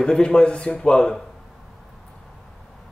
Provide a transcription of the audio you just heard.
Cada vez mais acentuada.